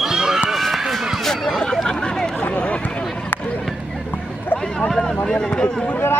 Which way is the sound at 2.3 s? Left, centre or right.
Left.